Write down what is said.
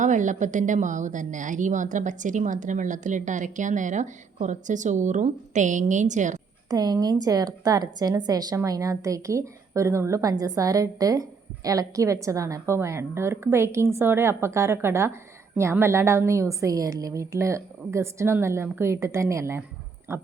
വെള്ളപ്പത്തിന്റെ മാവ് തന്നെ അരി മാത്രം, പച്ചരി മാത്രം വെള്ളത്തിലിട്ട് അരയ്ക്കാൻ നേരം കുറച്ച് ചോറും തേങ്ങയും ചേർത്ത് അരച്ചതിന് ശേഷം അതിനകത്തേക്ക് ഒരു നുള്ളു പഞ്ചസാര ഇട്ട് ഇളക്കി വെച്ചതാണ്. അപ്പോൾ വേണ്ടവർക്ക് ബേക്കിംഗ് സോഡ അപ്പക്കാരൊക്കെ ഇടാം. ഞാൻ വല്ലാണ്ട് അതൊന്നും യൂസ് ചെയ്യാറില്ല. വീട്ടിൽ ഗസ്റ്റിനൊന്നല്ല, നമുക്ക് വീട്ടിൽ തന്നെയല്ലേ.